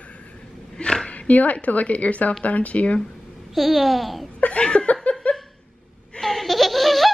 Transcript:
You like to look at yourself, don't you? Yes.